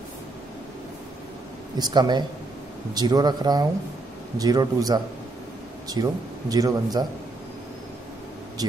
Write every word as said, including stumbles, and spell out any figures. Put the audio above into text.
इसका मैं जीरो रख रहा हूँ, जीरो टू ज़ा zero, zero one ज़ा।